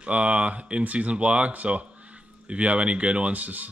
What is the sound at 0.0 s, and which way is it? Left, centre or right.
Speech, right.